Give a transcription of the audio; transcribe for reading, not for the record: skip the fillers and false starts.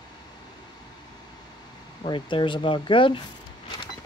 Right there's about good.